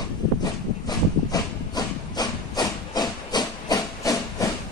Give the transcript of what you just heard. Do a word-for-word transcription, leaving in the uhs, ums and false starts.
(no speech)